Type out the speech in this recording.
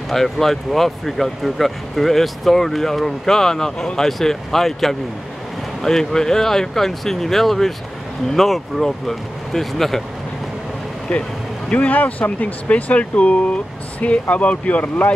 I fly to Africa, to Estonia from Ghana. I say, I come in. If I can sing in Elvish, no problem. This no. Okay. Do you have something special to say about your life?